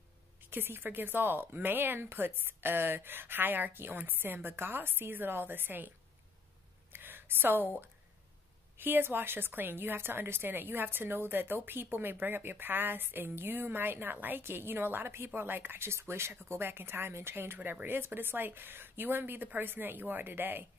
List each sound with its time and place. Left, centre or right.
0.5 s a woman's voice: right
6.9 s a sound: right
8.7 s a woman's voice: right
17.6 s speech: right
17.8 s a woman's voice: right